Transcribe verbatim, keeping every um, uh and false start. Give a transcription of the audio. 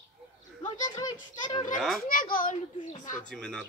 Można zrobić czteroręcznego olbrzyma. Schodzimy na